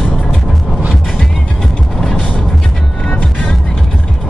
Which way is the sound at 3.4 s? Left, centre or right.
Centre.